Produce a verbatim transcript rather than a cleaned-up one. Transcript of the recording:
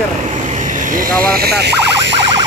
Dikawal ketat.